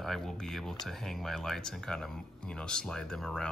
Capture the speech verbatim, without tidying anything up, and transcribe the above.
I will be able to hang my lights and kind of, you know, slide them around.